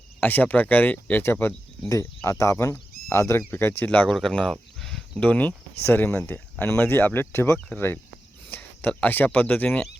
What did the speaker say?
अशा प्रकारे याच्यामध्ये आता आपण अद्रक पिकाची लागवड करणार आहोत दोन्ही सरीमध्ये आणि मध्ये आपले ठिबक राहील. तर अशा पद्धतीने.